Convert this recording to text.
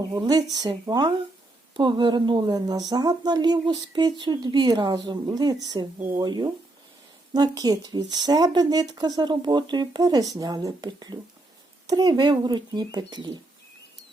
Лицева, повернули назад на ліву спицю, дві разом лицевою, накид від себе, нитка за роботою, перезняли петлю. Три виворотні петлі.